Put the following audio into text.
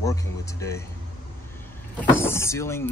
Working with today. Sealing.